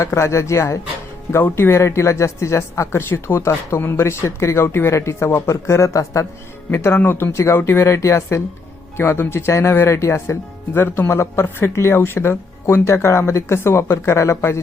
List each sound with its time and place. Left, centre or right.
0.0 s speech: left
6.7 s speech: left